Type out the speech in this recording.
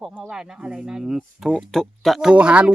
ของมาไหว้นะอะไรนะ จะโทรหาลุง